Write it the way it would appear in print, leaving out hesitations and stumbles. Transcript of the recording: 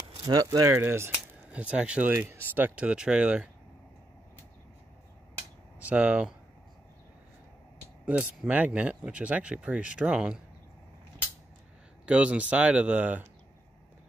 Oh, there it is. It's actually stuck to the trailer. So this magnet, which is actually pretty strong, goes inside of the